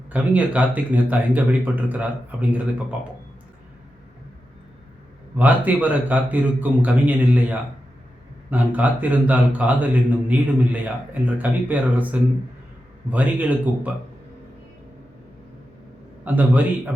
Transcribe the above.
கவிஞர் கார்த்திக் நேத்தா எங்கே வெளிப்பட்டிருக்கிறார் அப்படிங்கிறத இப்போ பார்ப்போம். வார்த்தை வர காத்திருக்கும் கவிஞன் இல்லையா, நான் காத்திருந்தால் காதல் என்னும் நீளும் இல்லையா என்ற கவிப்பேரரசன் வரிகளுக்கு ஒப்ப அந்த வரி.